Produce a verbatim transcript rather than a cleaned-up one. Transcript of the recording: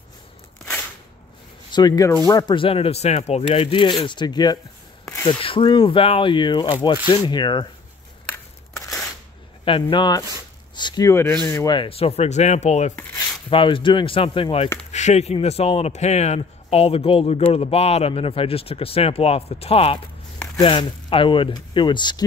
So we can get a representative sample. The idea is to get the true value of what's in here and not skew it in any way. So for example, if, if I was doing something like shaking this all in a pan, all the gold would go to the bottom, and if I just took a sample off the top, then I would it would skew.